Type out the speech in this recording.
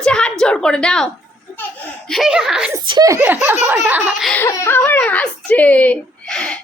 হাত জোর করে দাও। এই হাসছে, আবার হাসছে।